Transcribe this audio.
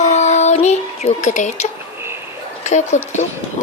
이렇게 되겠죠? QR코드도.